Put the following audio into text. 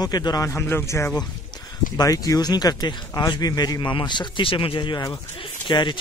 के दौरान हम लोग जो है वो बाइक यूज़ नहीं करते। आज भी मेरी मामा सख्ती से मुझे जो है वो कह रही थी।